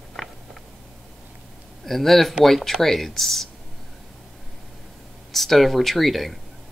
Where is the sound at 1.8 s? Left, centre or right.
Centre.